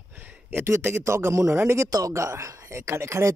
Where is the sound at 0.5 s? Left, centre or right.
Right.